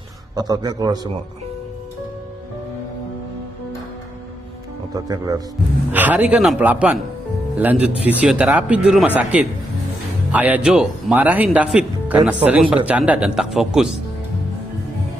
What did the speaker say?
Ototnya keluar semua. Ototnya keluar. Hari ke-68, lanjut fisioterapi di rumah sakit. Ayah Joe marahin David karena sering bercanda dan tak fokus.